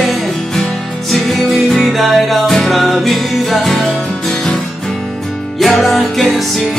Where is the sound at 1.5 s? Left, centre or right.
Centre.